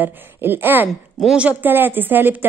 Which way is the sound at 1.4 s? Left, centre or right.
Right.